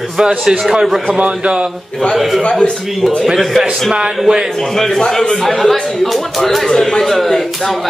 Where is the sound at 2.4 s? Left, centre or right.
Left.